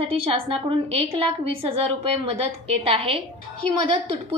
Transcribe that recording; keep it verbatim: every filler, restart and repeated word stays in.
शासनाकडून एक लाख वीस हजार रुपये मदत येत आहे. ही मदत तुटपुंजी.